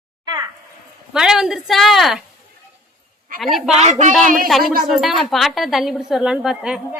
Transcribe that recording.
மழை வந்துருச்சா? தண்ணி பாவம் குண்டா மட்டும் தண்ணி பிடிச்சிட்டு வந்துட்டாங்க. நான் பாட்டை தண்ணி பிடிச்சி வரலான்னு பார்த்தேன்.